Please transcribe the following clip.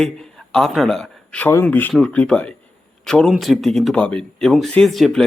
আপনারা স্বয়ং বিষ্ণুর কৃপায় চরম তৃপ্তি কিন্তু পাবেন। এবং শেষ যে প্ল্যান।